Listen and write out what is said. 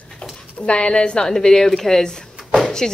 Diana is not in the video because she's